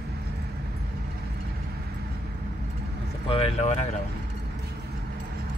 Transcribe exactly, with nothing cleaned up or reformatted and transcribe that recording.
No se puede ver la hora grabando.